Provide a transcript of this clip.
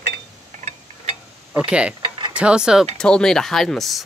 Okay, Toso told me to hide in the